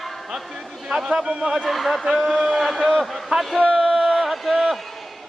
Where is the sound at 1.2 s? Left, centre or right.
Right.